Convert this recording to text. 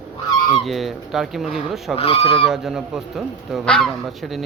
এই যে টার্কি মুরগিগুলো সবগুলো ছেড়ে যাওয়ার জন্য প্রস্তুত। তো বন্ধুরা, আমরা ছেড়ে।